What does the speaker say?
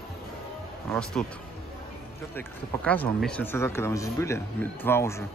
Растут. Это я как-то показывал месяц назад, когда мы здесь были, два уже.